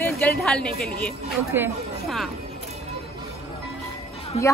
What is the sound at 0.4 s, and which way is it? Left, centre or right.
Speech, centre.